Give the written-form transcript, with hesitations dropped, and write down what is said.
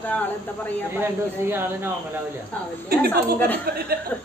ആളെന്താ പറയാ, 2 ദിവസത്തേക്ക് ആള് നോർമലാവില്ല. ആവില്ല, സങ്കടം.